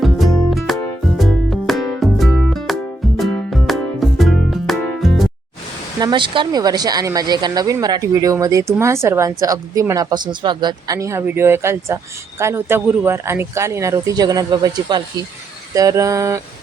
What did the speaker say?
नमस्कार, मी वर्षा आणि माझ्या एका नवीन मराठी व्हिडिओमध्ये तुम्हा सर्वांचं अगदी मनापासून स्वागत. आणि हा व्हिडिओ आहे कालचा. काल होता गुरुवार आणि काल येणार होती जगन्नाथ बाबाची पालखी. तर.